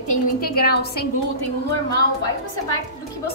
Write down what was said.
Tem o integral, sem glúten, o normal, aí você vai do que você